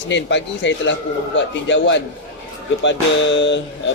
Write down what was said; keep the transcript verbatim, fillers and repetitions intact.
Isnin pagi saya telah pun membuat tinjauan kepada uh,